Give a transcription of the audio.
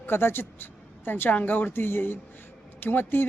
कदाचित त्यांच्या अंगावरती येईल किंवा ती.